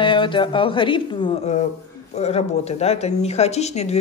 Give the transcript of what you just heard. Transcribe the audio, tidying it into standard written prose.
Это алгоритм работы, да, это не хаотичные движения.